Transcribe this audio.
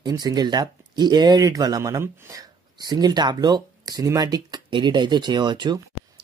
In single tap. ఈ AI edit వల్ల మనం సింగిల్ ట్యాప్లో సినిమాటిక్ ఎడిట్ అయితే చేయవచ్చు.